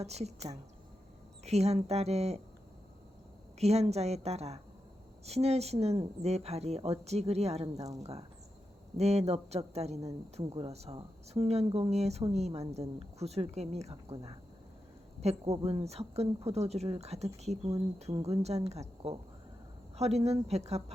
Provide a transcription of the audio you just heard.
7장. 귀한 자의 딸아, 신을 신은 내 발이 어찌 그리 아름다운가. 내 넓적다리는 둥글어서 숙련공의 손이 만든 구슬꿰미 같구나. 배꼽은 섞은 포도주를 가득히 부은 둥근 잔 같고 허리는 백합화.